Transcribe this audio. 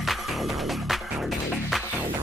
(no speech)